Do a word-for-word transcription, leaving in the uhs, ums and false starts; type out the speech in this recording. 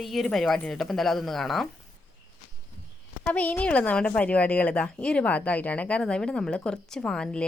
ഈ ഒരു പരിപാടി ഉണ്ട് കേട്ടോ. അപ്പോൾ എന്തായാലും അതൊന്ന് കാണാം. അപ്പോൾ ഇനിയുള്ള നമ്മുടെ പരിപാടികൾ ഇതാ ഈ ഒരു ഭാഗത്തായിട്ടാണ്. കാരണം ഇതാ ഇവിടെ നമ്മൾ കുറച്ച് വാനില.